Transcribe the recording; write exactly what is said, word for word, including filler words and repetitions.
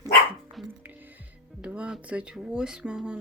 двадцять восьмого.